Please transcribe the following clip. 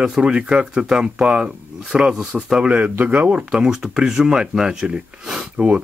Сейчас вроде как-то там сразу составляют договор, потому что прижимать начали. Вот.